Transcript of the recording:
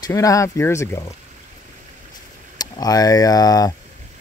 2.5 years ago, I